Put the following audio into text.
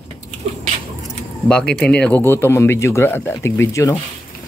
Bakit hindi nagugutom ang video at tig video, no?